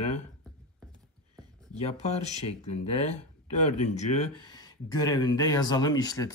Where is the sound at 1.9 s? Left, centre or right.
Left.